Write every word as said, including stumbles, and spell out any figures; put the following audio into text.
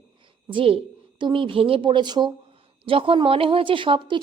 যে তুমি ভেঙে পড়েছ, যখন মনে হয়েছে সব কিছু।